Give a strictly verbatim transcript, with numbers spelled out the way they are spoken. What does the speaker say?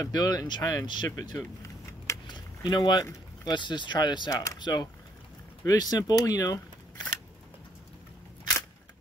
Build it in China and ship it to. You know what? Let's just try this out. So, really simple, you know.